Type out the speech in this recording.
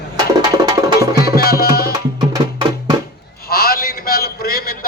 ಕುಸ್ತಿ ಮ್ಯಾಲ, ಹಾಲಿನ ಮ್ಯಾಲ ಪ್ರೇಮ ಇದ್ದ.